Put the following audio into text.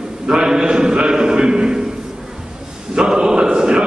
Daj nježnost, daj toplinu. Zato otac